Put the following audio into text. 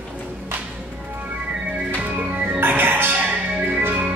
I got you.